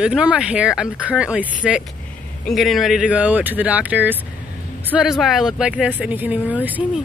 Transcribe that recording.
Ignore my hair. I'm currently sick and getting ready to go to the doctor's. So that is why I look like this and you can't even really see me.